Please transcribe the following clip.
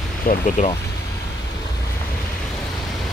تاع القدرون.